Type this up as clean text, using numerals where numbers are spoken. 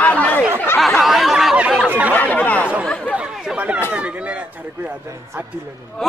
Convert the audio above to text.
Sing paling ganteng kene nek jariku ya Adil ini.